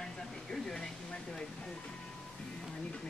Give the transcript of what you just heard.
Finds out that you're doing it, he might be like, oh, I need to